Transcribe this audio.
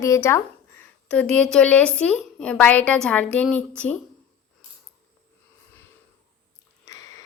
দিয়ে যাও। তো দিয়ে চলে এসেছি, বাইরেটা ঝাড় দিয়ে নিচ্ছি।